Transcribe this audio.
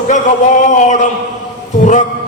കവാടം.